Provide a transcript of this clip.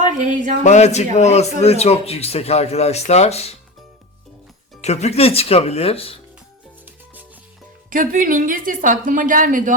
Var ya, heyecanlı Bana çıkma olasılığı çok yüksek arkadaşlar. Köpükle çıkabilir. Köpüğün İngilizcesi aklıma gelmedi.